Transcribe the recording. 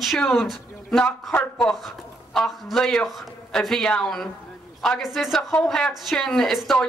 Siúd nach coirpeach ach laoch a bhí ann. Agus is sa chomhthéacs sin is dóigh.